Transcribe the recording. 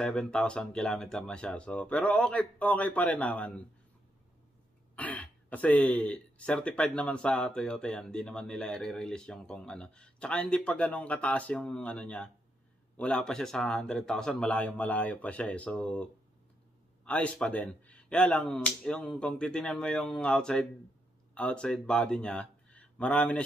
7,000 km na siya. So, pero okay, okay pa rin naman. Kasi certified naman sa Toyota yan, hindi naman nila i-release yung kung ano. Tsaka hindi pa ganun kataas yung ano niya. Wala pa siya sa 100,000, malayong malayo pa siya eh. So, ayos pa din. Kaya lang, yung kung titingnan mo yung outside body niya, marami na.